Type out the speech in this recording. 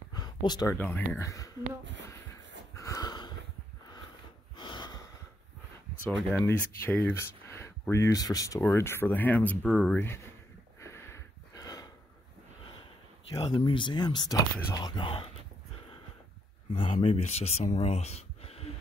We'll start down here. No. So again, these caves were used for storage for the Hamm's Brewery. Yeah, the museum stuff is all gone. No, maybe it's just somewhere else.